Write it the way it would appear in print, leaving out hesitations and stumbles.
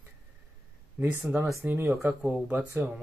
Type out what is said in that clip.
Nisam danas snimio kako ubacujemo.